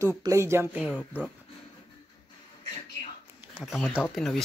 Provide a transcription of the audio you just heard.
To play jumping rope, bro. 그럴게요. Natamad ako, pinawis.